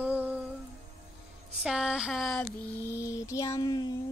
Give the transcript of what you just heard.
सह वीर्यं।